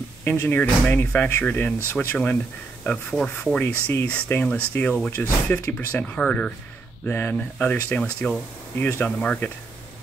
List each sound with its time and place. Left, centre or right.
0.2 s speech: left; by 3.5 s centre
3.5 s speech: left
8.0 s speech: centre